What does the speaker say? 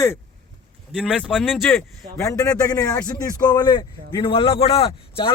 దీని మీద స్పందించి వెంటనే తగిన యాక్షన్ తీసుకోవాలి. దీనివల్ల కూడా చాలా.